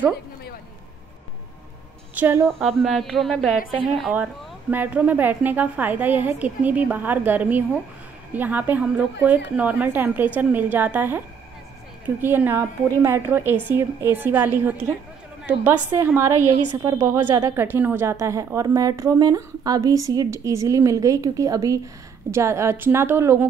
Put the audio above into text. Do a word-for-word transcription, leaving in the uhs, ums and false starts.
देखने में ये वाली। चलो अब मेट्रो में बैठते हैं। और मेट्रो में बैठने का फ़ायदा यह है, कितनी भी बाहर गर्मी हो, यहाँ पे हम लोग को एक नॉर्मल टेम्परेचर मिल जाता है, क्योंकि ये ना पूरी metro AC AC वाली होती है। तो बस से हमारा यही सफ़र बहुत ज़्यादा कठिन हो जाता है। और मेट्रो में ना अभी सीट इजीली मिल गई, क्योंकि अभी ना तो लोगों।